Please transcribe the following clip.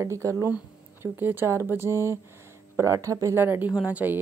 Ready कर लूँ, क्योंकि 4 बजे पराठा पहला रेडी होना चाहिए।